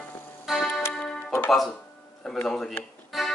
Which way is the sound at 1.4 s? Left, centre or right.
Centre.